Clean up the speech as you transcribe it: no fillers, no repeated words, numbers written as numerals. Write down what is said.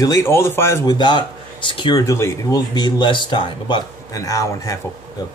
Delete all the files without secure delete. It will be less time, about an hour and a half of